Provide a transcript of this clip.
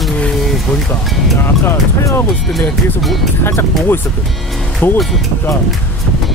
보니까 아까 촬영하고 있을 때 내가 뒤에서 살짝 보고 있었거든. 보고 있으니까.